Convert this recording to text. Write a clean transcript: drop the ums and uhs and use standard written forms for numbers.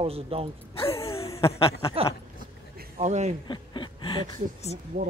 Was a donkey. I mean, that's just what